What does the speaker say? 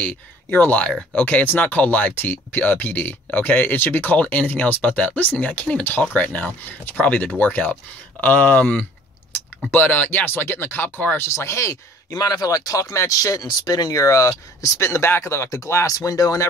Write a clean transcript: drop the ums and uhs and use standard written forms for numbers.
You're a liar, okay? It's not called Live PD, okay? It should be called anything else but that. Listen to me, I can't even talk right now. It's probably the workout. Yeah, so I get in the cop car. I was just like, hey, you mind if I, like, talk mad shit and spit in your, spit in the back of the, like, the glass window and